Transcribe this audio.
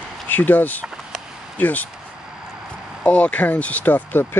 She does just all kinds of stuff. The